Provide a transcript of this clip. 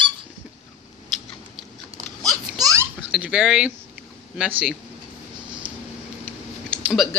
That's good. It's very messy, but good.